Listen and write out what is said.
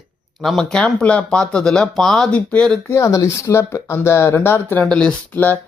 நம்ம கேம்பில் பார்த்ததில் பாதி பேருக்கு அந்த லிஸ்ட்டில், அந்த 2002 லிஸ்ட்டில்.